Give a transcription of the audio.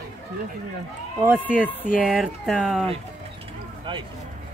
Oh, sí es cierto.